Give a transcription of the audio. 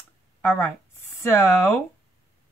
All right, so.